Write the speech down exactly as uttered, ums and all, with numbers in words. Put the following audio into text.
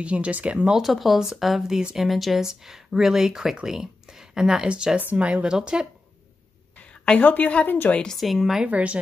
You can just get multiples of these images really quickly. And that is just my little tip. I hope you have enjoyed seeing my version.